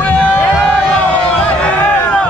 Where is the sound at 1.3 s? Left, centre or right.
Centre.